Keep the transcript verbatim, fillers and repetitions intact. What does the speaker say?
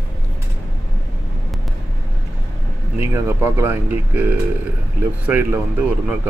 நீங்கள் அங்கே பார்க்கலாம், எங்களுக்கு லெஃப்ட் சைடில் வந்து ஒரு இன்னொரு.